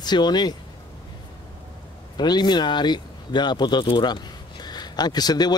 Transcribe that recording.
Azioni preliminari della potatura, anche se devo